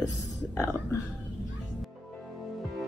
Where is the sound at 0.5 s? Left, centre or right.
Left.